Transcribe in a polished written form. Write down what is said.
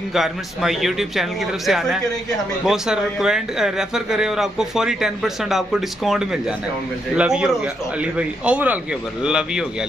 Garments my YouTube channel की तरफ से आना है, बहुत सारे रिक्वेस्ट रेफर करें और आपको फौरी 10% आपको डिस्काउंट मिल जाना है। लव you हो गया अली भाई, ओवरऑल के ऊपर लव you हो गया।